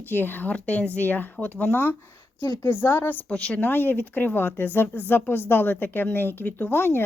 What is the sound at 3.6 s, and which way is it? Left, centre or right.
A woman's voice, left.